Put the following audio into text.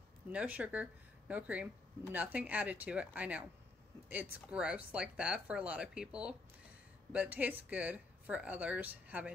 No sugar, no cream, nothing added to it. I know, it's gross like that for a lot of people, but it tastes good for others. Have a